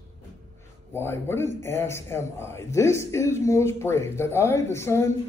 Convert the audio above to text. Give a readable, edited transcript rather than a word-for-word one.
Why, what an ass am I? This is most brave, that I, the son